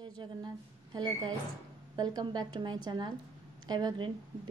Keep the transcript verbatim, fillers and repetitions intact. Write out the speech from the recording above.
Jay Jagannath. Hello guys, welcome back to my channel Evergreen.